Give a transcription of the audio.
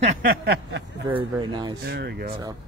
Very, very nice. There we go. So.